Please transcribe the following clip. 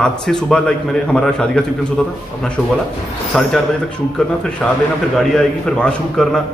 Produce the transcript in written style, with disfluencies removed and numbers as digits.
रात से सुबह लाइक मैंने हमारा शादी का सीक्वेंस होता था अपना शो वाला, 4:30 बजे तक शूट करना, फिर शावर लेना, फिर गाड़ी आएगी, फिर वहाँ शूट करना।